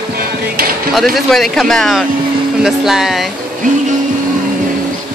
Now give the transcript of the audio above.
Oh, this is where they come out from the slide.